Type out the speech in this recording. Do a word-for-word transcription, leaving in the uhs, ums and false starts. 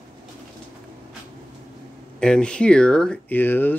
And here is